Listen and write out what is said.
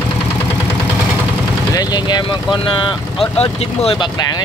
Lên cho anh em con S90 bạc đạn.